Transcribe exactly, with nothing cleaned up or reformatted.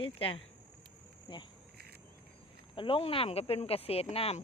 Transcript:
นี่จ้ะ เนี่ย ลงน้ำก็เป็นเกษตรน้ำ